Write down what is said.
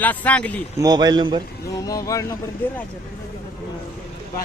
Sangli. Mobile number? Mobile number they Raja.